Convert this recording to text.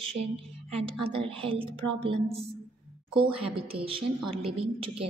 And other health problems. Cohabitation or living together.